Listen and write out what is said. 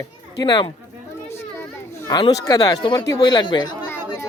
কি নাম? আনুষ্কা দাস। তোমার কি বই লাগবে?